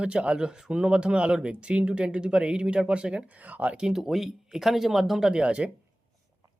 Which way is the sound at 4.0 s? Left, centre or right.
Centre.